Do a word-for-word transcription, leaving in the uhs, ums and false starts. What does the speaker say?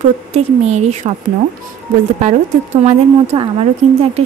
প্রত্যেক মেয়েরই স্বপ্ন বলতে পারো। তো তোমাদের মতো আমারও কিন্তু একটা।